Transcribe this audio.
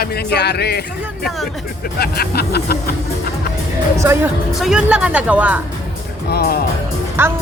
Nangyari. So yun lang ang nagawa. Oo. Ang